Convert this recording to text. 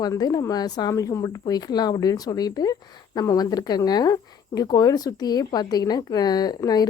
வந்து நம்ம சாமி கும்பிட்டு போய்க்கலாம் அப்படின்னு சொல்லிட்டு நம்ம வந்திருக்கேங்க. இங்கே கோயிலை சுற்றியே பார்த்தீங்கன்னா நான்.